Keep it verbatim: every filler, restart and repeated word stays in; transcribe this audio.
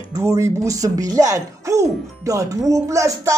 dua ribu sembilan. Huh, dah dua belas tahun.